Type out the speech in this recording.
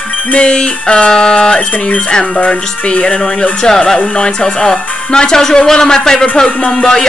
Me, is going to use Ember and just be an annoying little jerk like all Ninetales are. Ninetales, you're one of my favourite Pokemon, but you